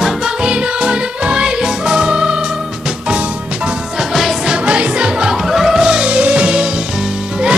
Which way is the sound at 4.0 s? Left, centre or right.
Centre.